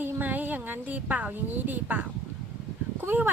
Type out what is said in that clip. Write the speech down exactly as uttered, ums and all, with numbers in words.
ดีไหมอย่างนั้นดีเปล่าอย่างนี้ดีเปล่า คุณไม่ไหว